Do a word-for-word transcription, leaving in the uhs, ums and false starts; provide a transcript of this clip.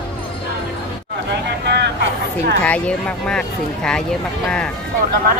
สินค้าเยอะมากๆ สินค้าเยอะมากๆ โปรดระมัด